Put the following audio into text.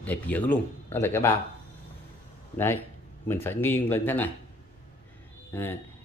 Đẹp dữ luôn. Đó là cái bao. Đây, mình phải nghiêng lên thế này.